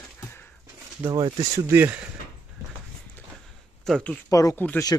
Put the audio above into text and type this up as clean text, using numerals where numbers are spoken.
Давайте сюди. Так, тут пару курточок.